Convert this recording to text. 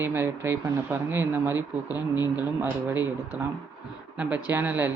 இதே மாதிரி ட்ரை பண்ண பாருங்கள். இந்த மாதிரி பூக்களை நீங்களும் அறுவடை எடுக்கலாம். நம்ம சேனலை.